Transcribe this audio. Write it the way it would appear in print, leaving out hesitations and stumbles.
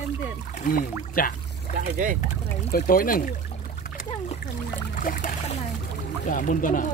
ចាក់ ចាក់អីគេ តូចតូចហ្នឹង ចាក់ប៉ុណ្ណា ចាមុនទៅណា។